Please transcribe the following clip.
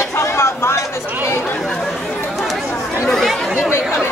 Talk about mindless behavior. You know, 'cause then they come.